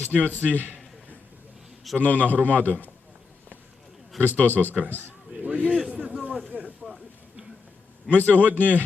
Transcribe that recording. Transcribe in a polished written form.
Чесні отці, шановна громада, Христос Воскрес! Ми сьогодні